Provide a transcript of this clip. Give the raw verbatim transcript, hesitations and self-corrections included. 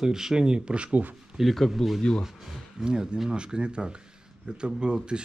Совершении прыжков. Или как было дело? Нет, немножко не так. Это был.